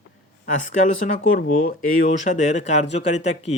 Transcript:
আজকে আলোচনা করব এই ঔষধের কার্যকারিতা কি।